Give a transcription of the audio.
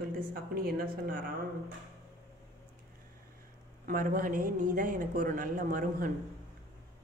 சொல்லிட்டு சகுனி என்ன சொன்னாராம், மருமகனே நீ தான் எனக்கு ஒரு நல்ல மருமகன்.